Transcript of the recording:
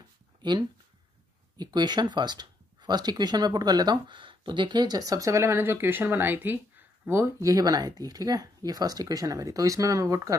In equation first equation में put कर लेता हूँ। तो देखिए सबसे पहले मैंने जो इक्वेशन बनाई थी वो यही बनाई थी, ठीक है, ये फर्स्ट इक्वेशन है मेरी। तो इसमें मैं पुट कर।